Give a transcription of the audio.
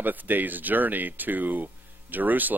Sabbath day's journey to Jerusalem.